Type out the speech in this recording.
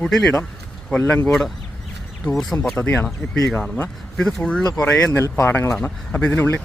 കുടിലിടം Kollengode tourism പദ്ധതിയാണ് ഇപ്പോൾ ഈ കാണുന്നത്. അപ്പോൾ ഇത് ഫുള്ള് കുറേ നെൽപ്പാടങ്ങളാണ്. അപ്പോൾ ഇതിനുള്ളിൽ